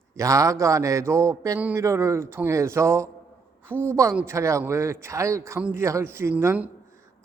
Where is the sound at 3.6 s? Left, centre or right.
Right.